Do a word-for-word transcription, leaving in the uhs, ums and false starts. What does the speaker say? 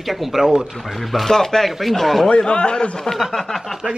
Quer comprar outro? Vai me dar. Tó, pega, pega em dólar. Olha, dá vários. Pega.